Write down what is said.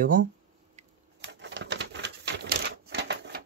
Available.